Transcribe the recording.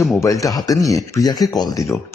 মোবাইলটা হাতে নিয়ে প্রিয়াকে কল দিল।